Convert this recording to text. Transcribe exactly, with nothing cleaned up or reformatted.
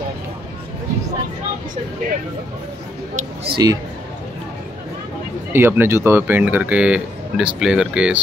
सी, ये अपने जूतों पे पेंट करके डिस्प्ले करके।